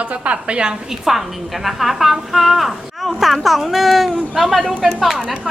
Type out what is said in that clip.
เราจะตัดไปยังอีกฝั่งหนึ่งกันนะคะ ตามค่ะ เอา3 2 1 เรามาดูกันต่อนะคะ